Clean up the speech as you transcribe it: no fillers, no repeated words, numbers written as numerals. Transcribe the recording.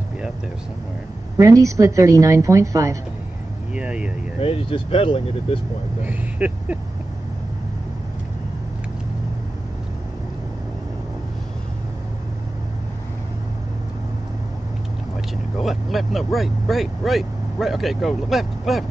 Be out there somewhere. Randy split 39.5. Yeah. Randy's just pedaling it at this point, though. I'm watching it go left, left, no, right, right, right, right. Okay, go left, left.